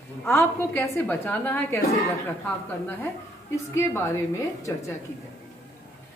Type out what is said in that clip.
आपको कैसे बचाना है, कैसे रख रखाव करना है, इसके बारे में चर्चा की जाएगी।